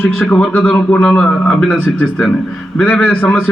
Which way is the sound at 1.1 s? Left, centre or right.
Centre.